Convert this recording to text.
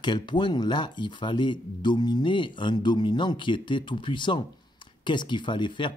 Quel point là, il fallait dominer un dominant qui était tout puissant. Qu'est-ce qu'il fallait faire?